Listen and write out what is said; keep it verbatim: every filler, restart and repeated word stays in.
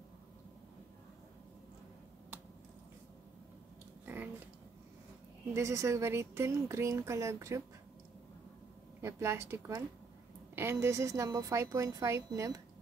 And this is a very thin green color grip, a plastic one. And this is number five point five nib.